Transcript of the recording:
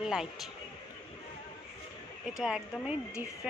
Light. এটা একদমই different.